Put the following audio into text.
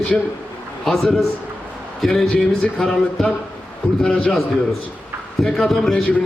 İçin hazırız. Geleceğimizi karanlıktan kurtaracağız diyoruz. Tek adam rejimini.